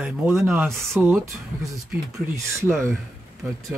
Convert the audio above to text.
More than I thought, because it's been pretty slow, but